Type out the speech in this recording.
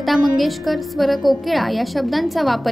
लता मंगेशकर स्वर कोकिळा या शब्दांचा वापर.